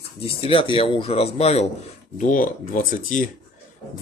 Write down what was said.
Дистиллят я его уже разбавил до 22.